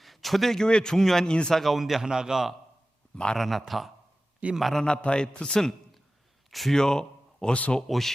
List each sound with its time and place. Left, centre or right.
0.0 s a man's voice: centre
1.3 s speech: centre
1.5 s a man's voice: centre
4.7 s a man's voice: centre
6.5 s speech: centre
6.7 s speech: centre
7.5 s speech: left
7.9 s a man's voice: centre